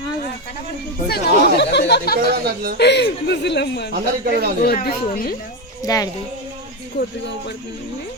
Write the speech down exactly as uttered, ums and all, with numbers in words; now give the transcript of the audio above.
కొంచెం ఇక్కడ చూడండి అట్లా. అందరు ఇక్కడ చూడాలి. డాడీ. కొద్దిగా పడుతుంది.